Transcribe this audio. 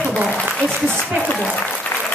It's despicable.